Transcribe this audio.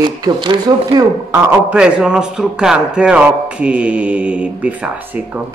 Che ho preso più? Ah, ho preso uno struccante occhi bifasico.